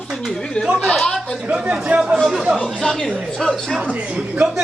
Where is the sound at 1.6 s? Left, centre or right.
Right.